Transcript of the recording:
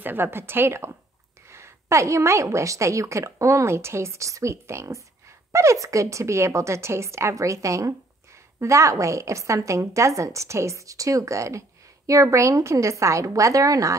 Of a potato. But you might wish that you could only taste sweet things. But it's good to be able to taste everything. That way, if something doesn't taste too good, your brain can decide whether or not